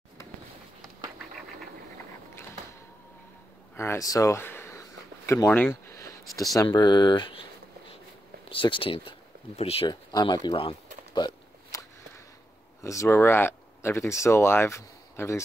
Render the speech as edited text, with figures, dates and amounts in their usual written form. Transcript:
Alright, so good morning. It's December 16th. I'm pretty sure. I might be wrong, but this is where we're at. Everything's still alive. Everything's